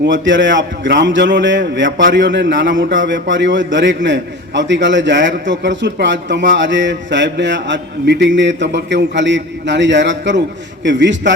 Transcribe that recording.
હું અત્યારે આપ ગ્રામજનોને, વેપારીઓને, નાના મોટા વેપારીઓ હોય દરેકને આવતીકાલે જાહેર તો કરશું જ, પણ આજે સાહેબને આ મિટિંગને તબક્કે હું ખાલી એક નાની જાહેરાત કરું કે 20 તારીખ.